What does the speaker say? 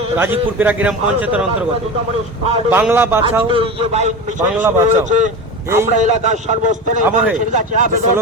রাজীবপুর বেড়া গ্রাম পঞ্চায়েতের অন্তর্গত বাংলা বাঁচাও বাংলা বাঁচাও এই আবহে যে।